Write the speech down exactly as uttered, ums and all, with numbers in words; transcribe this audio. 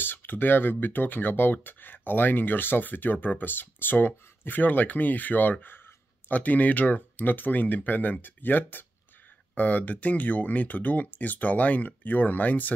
Today I will be talking about aligning yourself with your purpose. So if you're like me, if you are a teenager, not fully independent yet, uh, the thing you need to do is to align your mindset.